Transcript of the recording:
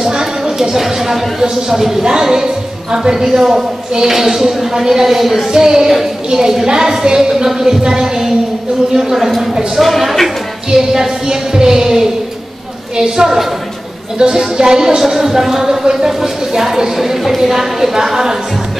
Años ya esa persona perdió sus habilidades, ha perdido su manera de ser, quiere aislarse, no quiere estar en unión con las demás personas, quiere estar siempre sola. Entonces ya ahí nosotros nos estamos dando cuenta pues que ya es una enfermedad que va avanzando.